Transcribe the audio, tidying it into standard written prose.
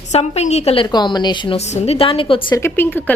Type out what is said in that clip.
సంపంగి colour combination వస్తుంది. దానికి వచ్చేసరికి పింక్.